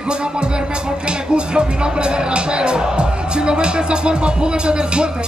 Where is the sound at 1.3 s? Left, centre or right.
Right.